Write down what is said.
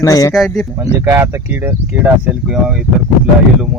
नाही. काय म्हणजे काय आता कीड कीड असेल किंवा इतर कुठला येलो.